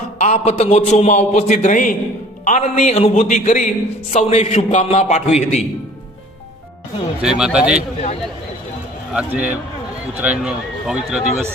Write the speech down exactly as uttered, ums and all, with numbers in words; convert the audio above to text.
આ પતંગોત્સવમાં ઉપસ્થિત રહી આનંદની અનુભૂતિ કરી સૌને શુભકામના પાઠવી હતી. જય માતાજી. આજે ઉત્તરાયણનો પવિત્ર દિવસ.